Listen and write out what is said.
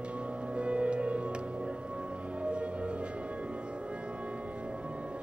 (no speech)